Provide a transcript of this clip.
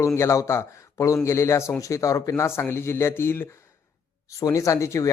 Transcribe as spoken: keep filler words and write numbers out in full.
पळून गेला होता. पळून गेलेल्या संशयित आरोपींना सांगली जिल्ह्यातील सोने चांदीचे.